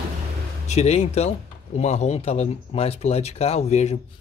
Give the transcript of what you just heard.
Tirei então, o marrom tava mais pro lado de cá, o verde.